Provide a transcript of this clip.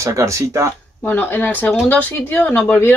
Sacar cita. Bueno, en el segundo sitio nos volvieron.